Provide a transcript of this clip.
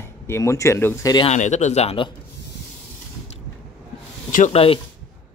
Thì muốn chuyển đường CD2 này rất đơn giản thôi. Trước đây.